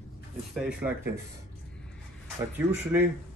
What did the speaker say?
It stays like this. But usually